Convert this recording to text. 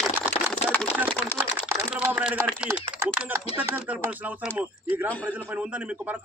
ఒకసారి గుర్తు చేసుకుంటూ చంద్రబాబు నాయుడు గారికి ముఖ్యంగా కృతజ్ఞతలు తెలపాల్సిన అవసరము ఈ గ్రామ ప్రజలపైన ఉందని మీకు మరొక.